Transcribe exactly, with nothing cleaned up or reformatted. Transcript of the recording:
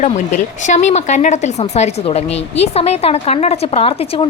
മുൻപിൽ ഷമീമ കന്നഡത്തിൽ സംസാരിച്ചു തുടങ്ങി. ഈ സമയത്താണ് കണ്ണടച്ച് പ്രാർത്ഥിച്ചുകൊണ്ട്.